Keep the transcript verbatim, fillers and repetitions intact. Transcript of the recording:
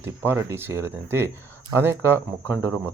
ತಿಪ್ಪಾರೆಡ್ಡಿ ಸೇರಿದಂತೆ ಅನೇಕ ಮುಖಂಡರು.